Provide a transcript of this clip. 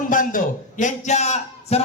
बांधव यांच्या सर्व.